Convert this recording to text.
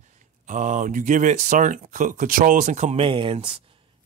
You give it certain controls and commands.